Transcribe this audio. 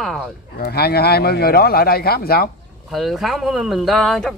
Rồi 20 người đó lại đây khám làm sao? Thì khám của mình ta.